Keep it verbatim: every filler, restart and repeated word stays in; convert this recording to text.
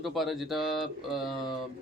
পারে যেটা।